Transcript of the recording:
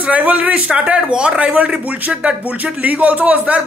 Rivalry started. What rivalry bullshit? That bullshit league also was there.